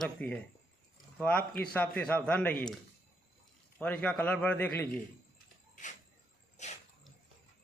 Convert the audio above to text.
सकती है। तो आप इस हिसाब से सावधान रहिए और इसका कलर बर्ड देख लीजिए।